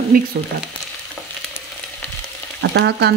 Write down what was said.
Mix होतात. आता हा कांदा.